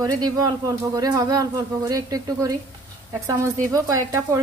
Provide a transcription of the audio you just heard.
করে দিব, অল্প অল্প করে হবে, অল্প অল্প করে একটু একটু করে। এক চামচ দিব, কয়েকটা।